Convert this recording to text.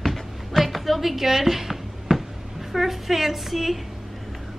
Like, they'll be good for a fancy